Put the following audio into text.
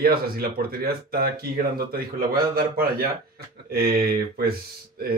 O sea, si la portería está aquí grandota, dijo, la voy a dar para allá, pues.